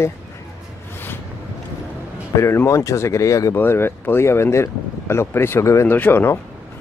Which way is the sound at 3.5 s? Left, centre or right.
Left.